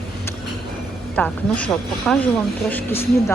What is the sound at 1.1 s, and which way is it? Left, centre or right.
Speech, centre.